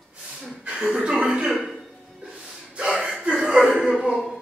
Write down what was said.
എന്നിട്ട് ഒരിക്കൽ ഞാൻ എന്തിനു.